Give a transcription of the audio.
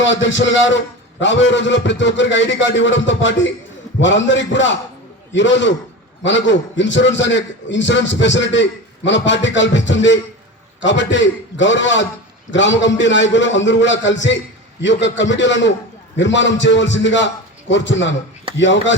అధ్యక్షులు గారు రాబోయే రోజుల్లో ప్రతి ఒక్కరికి ఐడి కార్డు ఇవ్వడంతో పాటు వారందరికీ కూడా ఈరోజు మనకు ఇన్సూరెన్స్ ఫెసిలిటీ మన పార్టీ కల్పిస్తుంది. కాబట్టి గౌరవ గ్రామ కమిటీ నాయకులు అందరూ కూడా కలిసి ఈ యొక్క కమిటీలను నిర్మాణం చేయవలసిందిగా కోరుచున్నాను. ఈ అవకాశం.